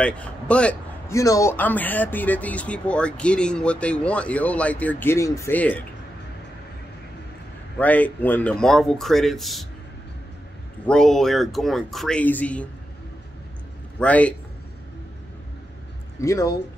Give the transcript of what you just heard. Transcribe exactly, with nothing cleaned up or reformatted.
Right? But, you know, I'm happy that these people are getting what they want, yo. Like, they're getting fed. Right? When the Marvel credits roll, they're going crazy. Right? You know,